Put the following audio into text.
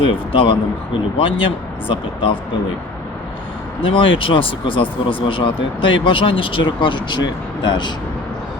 Вдаваним хвилюванням запитав Пилип. Не маю часу козацтво розважати, та й бажання, щиро кажучи, теж.